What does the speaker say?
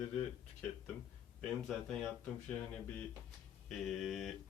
Tükettim. Benim zaten yaptığım şey hani bir